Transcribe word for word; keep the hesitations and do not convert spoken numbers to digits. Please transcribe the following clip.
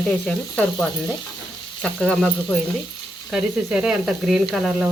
వేసాను, సరిపోతుంది. చక్కగా మగ్గిపోయింది కర్రీ. చూసారా ఎంత గ్రీన్ కలర్లో.